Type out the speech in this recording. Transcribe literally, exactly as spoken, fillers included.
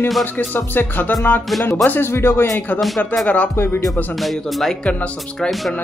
Universe के सबसे खतरनाक विलन। तो बस इस वीडियो को यहीं खत्म करते हैं। अगर आपको ये वीडियो पसंद आई हो तो लाइक करना, सब्सक्राइब करना।